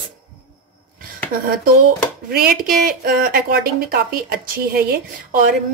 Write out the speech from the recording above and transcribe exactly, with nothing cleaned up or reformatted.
तो रेट के अकॉर्डिंग भी काफ़ी अच्छी है ये। और।